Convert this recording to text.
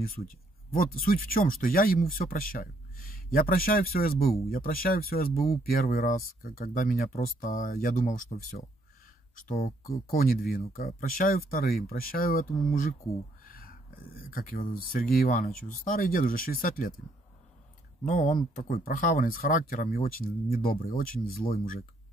Не суть. Вот суть в чем, что я ему все прощаю. Я прощаю все СБУ. Я прощаю все СБУ первый раз, когда меня просто... Я думал, что все. Что кони двину. Прощаю вторым, прощаю этому мужику, как его, Сергею Ивановичу. Старый дед, уже 60 лет ему. Но он такой прохаванный, с характером и очень недобрый, очень злой мужик.